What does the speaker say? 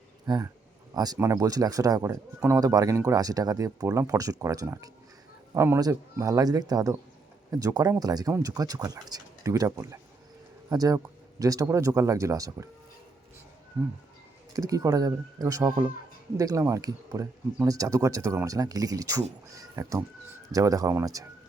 হ্যাঁ, মানে বলছিল 100 টাকা করে, কোনো মতে বার্গেনিং করে 80 টাকা দিয়ে পরলাম ফটোশ্যুট করার জন্য আর কি। আমার মনে হচ্ছে ভালো লাগছে দেখতে, আদৌ জোকারের মতো লাগছে, কেমন জোকার জোকার লাগছে টুপিটা পরলে। আর যাই হোক, ড্রেসটা পরে জোকার লাগছিলো আশা করি। কিন্তু কী করা যাবে, এবার শখ হলো, দেখলাম আর কি পরে, মনে হচ্ছে জাদুকর জাদুকর মনে হচ্ছে না, গিলি গিলি ছু একদম যাবো দেখা মনে হচ্ছে।